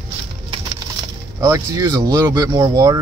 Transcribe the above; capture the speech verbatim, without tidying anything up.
I like to use a little bit more water.